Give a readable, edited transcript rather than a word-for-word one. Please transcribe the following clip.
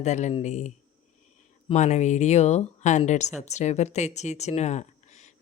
ధన్యవాదాలండి. మన video 100 subscriber తెచ్చి ఇచ్చిన.